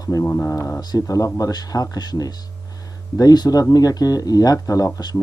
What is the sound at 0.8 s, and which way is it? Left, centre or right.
Speech, left.